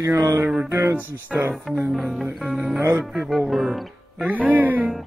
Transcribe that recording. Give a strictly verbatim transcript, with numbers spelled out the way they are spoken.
You know, they were doing some stuff, and then and then other people were like, hey.